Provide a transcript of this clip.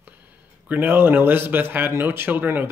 Grinnell and Elizabeth had no children of